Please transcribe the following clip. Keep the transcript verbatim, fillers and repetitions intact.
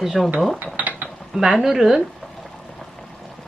이 정도. 마늘은.